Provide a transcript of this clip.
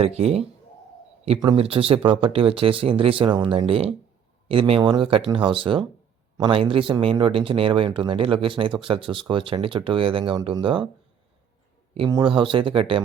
అందరికీ ఇప్పుడు మీరు చూసే ప్రాపర్టీ వచ్చేసి ఇంద్రేశంలో ఉందండి. ఇది మేము ఓన్గా కట్టిన హౌస్. మన ఇంద్రేశం మెయిన్ రోడ్ నుంచి నియర్ బై ఉంటుందండి. లొకేషన్ అయితే ఒకసారి చూసుకోవచ్చండి, చుట్టూ ఏ విధంగా ఉంటుందో. ఈ మూడు హౌస్ అయితే కట్టాము.